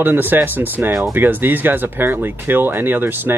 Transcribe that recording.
An assassin snail because these guys apparently kill any other snail.